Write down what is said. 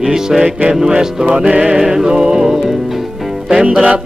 Y sé que nuestro anhelo tendrá.